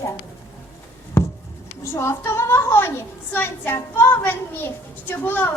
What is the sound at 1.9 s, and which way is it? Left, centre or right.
A woman's voice, left.